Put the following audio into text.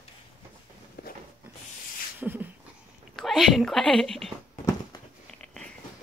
Kuai, kuai.